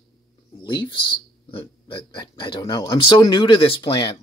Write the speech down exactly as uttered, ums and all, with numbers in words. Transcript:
Leaves? I, I, I don't know. I'm so new to this plant.